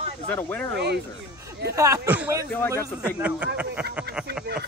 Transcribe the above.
Is that a winner or a loser? Yeah, who wins I feel like that's a big loser.